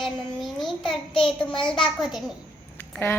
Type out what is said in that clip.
मम्मीनी, तर ते तुम्हाला दाखवते मी. काय?